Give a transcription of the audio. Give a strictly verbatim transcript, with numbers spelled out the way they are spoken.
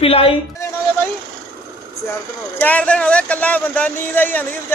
पिलाई। दिन हो गए बाई, चार दिन हो गए। चार दिन हो गए, कल्ला बंदा, नींद आई जांदी।